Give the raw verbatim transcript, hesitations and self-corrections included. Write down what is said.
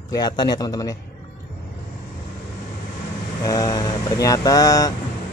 Kelihatan ya teman-teman ya. Nah, ternyata.